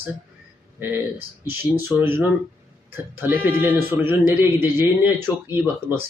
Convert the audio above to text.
İşin sonucunun, talep edilenin sonucunun nereye gideceğine çok iyi bakılması.